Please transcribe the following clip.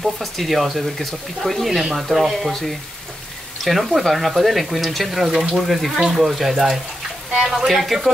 Po' fastidiose perché sono piccoline, ma troppo, sì. Cioè, non puoi fare una padella in cui non c'entrano due hamburger di fungo, cioè dai. Ma che